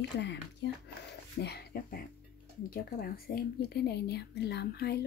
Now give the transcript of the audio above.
Biết làm chứ. Nè các bạn, mình cho các bạn xem như cái này nè, mình làm hai.